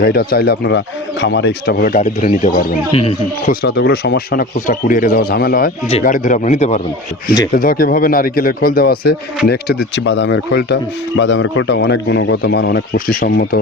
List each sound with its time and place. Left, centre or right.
0.0 s speech: left
3.5 s speech: left